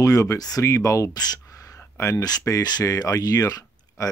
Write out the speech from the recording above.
Blew about 3 bulbs in the space of a year.